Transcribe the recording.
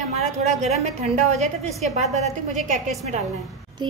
हमारा थोड़ा गर्म है, ठंडा हो जाए तो फिर इसके बाद बताती हूँ मुझे क्या क्या इसमें डालना है। तो।